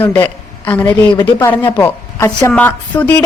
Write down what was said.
അങ്ങനെ രേവതി പറഞ്ഞപ്പോ അച്ഛമ്മ സുധിയുടെ